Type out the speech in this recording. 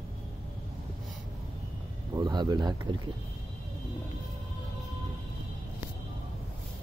ओढ़ा बेढ़ा करके।